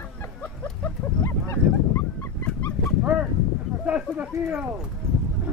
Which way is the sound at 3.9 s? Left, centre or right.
Centre.